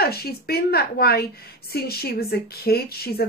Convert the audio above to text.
She's been that way since she was a kid. She's a